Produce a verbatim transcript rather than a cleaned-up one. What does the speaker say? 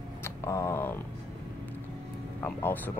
Um, I'm also